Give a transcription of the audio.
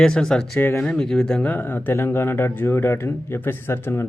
అని సెర్చ్ చేయగానే మీకు ఈ విధంగా telangana.gov.in FSC search అని.